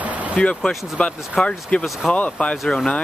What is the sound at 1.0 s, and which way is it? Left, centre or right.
Speech, centre.